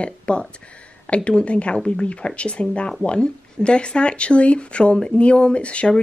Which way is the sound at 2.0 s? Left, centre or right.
Left.